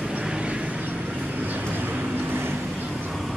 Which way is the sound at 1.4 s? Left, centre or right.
Right.